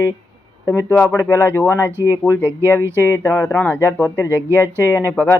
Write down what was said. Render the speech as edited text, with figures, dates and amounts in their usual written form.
તો મિત્રો, આપણે પહેલાં જોવાના છીએ કુલ જગ્યા વિશે. 3073 જગ્યા છે અને પગાર.